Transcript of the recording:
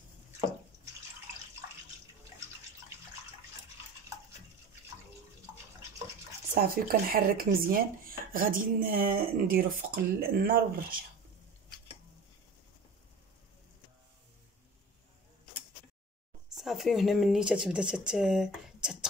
صافي وكنحرك مزيان. غادي نديرو فوق النار ونرجع. صافي وهنا مني تتبدا.